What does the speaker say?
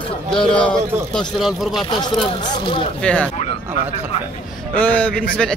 دار 13000 14000 فيها. دخل فيها. بالنسبة.